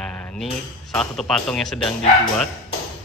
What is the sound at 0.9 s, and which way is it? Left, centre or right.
Speech, centre.